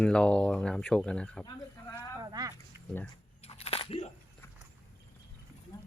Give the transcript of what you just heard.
รองามโชคกันนะครับ อร่อยมาก นะ